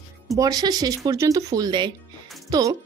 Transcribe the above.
বর্ষার শেষ পর্যন্ত ফুল দেয়। তো।